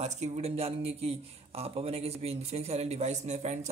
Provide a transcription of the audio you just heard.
आज की वीडियो में जानेंगे कि आप अपने किसी भी इन्फिनिक्स वाले डिवाइस में फ्रेंड्स।